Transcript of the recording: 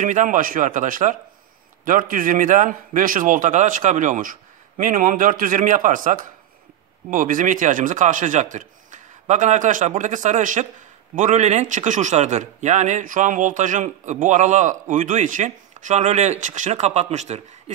420'den başlıyor arkadaşlar. 420'den 500 volta kadar çıkabiliyormuş. Minimum 420 yaparsak bu bizim ihtiyacımızı karşılayacaktır. Bakın arkadaşlar, buradaki sarı ışık bu rölenin çıkış uçlarıdır. Yani şu an voltajım bu aralığa uyduğu için şu an röle çıkışını kapatmıştır.